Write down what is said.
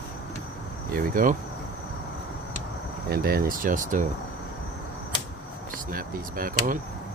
Here we go. And then it's just to snap these back on.